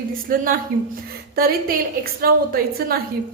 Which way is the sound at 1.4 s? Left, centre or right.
Right.